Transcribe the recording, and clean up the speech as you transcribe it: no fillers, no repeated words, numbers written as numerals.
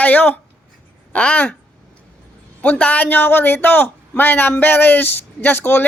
Kayo. Ha? Puntahan nyo ako rito. My number is just call.